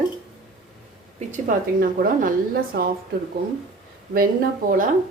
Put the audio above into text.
பிச்சு பார்த்திங்கன்னா கூட நல்லா சாஃப்ட் இருக்கும், வெண்ணெய் போல்.